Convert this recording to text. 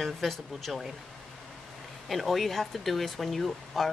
Invisible join. And all you have to do is when you are